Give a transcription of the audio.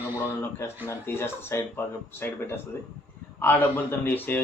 300 నొక్కేస్తుంది, దాన్ని తీసేస్తుంది, సైడ్ పెట్టేస్తుంది. ఆ డబ్బులతో సేవ్.